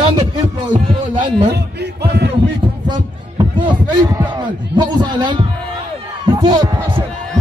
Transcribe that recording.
Land of Israel is your land, man. That's where we come from. Before slavery, black man, what was our land? Before oppression,